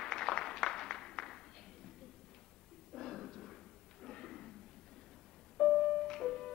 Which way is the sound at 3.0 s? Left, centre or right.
Centre.